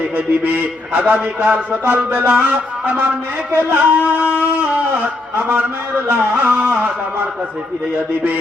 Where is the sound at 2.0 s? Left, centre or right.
Right.